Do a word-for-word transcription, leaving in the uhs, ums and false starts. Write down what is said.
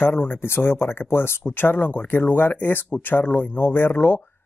Un episodio para que puedas escucharlo en cualquier lugar, escucharlo y no verlo.